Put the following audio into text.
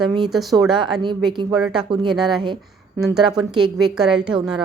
तर मी इथं सोडा आणि बेकिंग पावडर टाकून घेणार आहे. नंतर आपण केक बेक करायला ठेवणार आहोत.